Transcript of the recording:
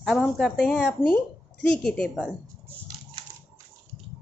अब हम करते हैं अपनी 3 की टेबल।